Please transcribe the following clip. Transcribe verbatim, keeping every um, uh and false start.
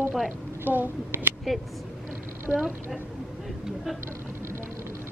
But full fits well.